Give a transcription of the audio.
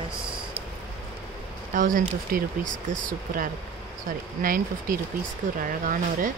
1050 ருபீஸ்க்கு சூப்பராக இருக்குது. சாரி, 950 ருபீஸ்க்கு ஒரு அழகான ஒரு.